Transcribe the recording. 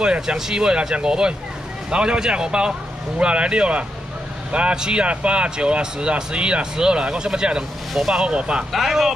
尾啊，讲四尾啦，讲五尾，然后啥物食五包，五啦，来六啦，来七啦，八啦，九啦，10啦，11啦，12啦，我啥物食两500块500，来。